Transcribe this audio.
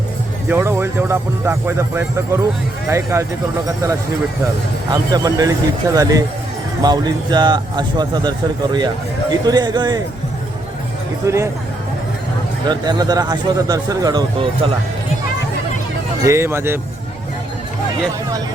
जेवढं होईल तेवढं आपण दाखवायचा प्रयत्न करू. काही काळजी करू नका. चला, श्री विठ्ठल. आमच्या मंडळीची इच्छा झाली माऊलींच्या अश्वाचं दर्शन करूया. इथून ये ग ये. इथून ये. तर त्यांना जरा अश्वाचं दर्शन घडवतो. चला, हे माझे ये.